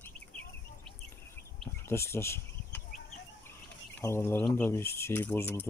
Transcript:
Arkadaşlar, havaların da bir şeyi bozuldu.